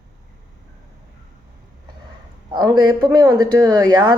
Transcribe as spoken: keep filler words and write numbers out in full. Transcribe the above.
அவங்க எப்போவுமே வந்துட்டு யார்.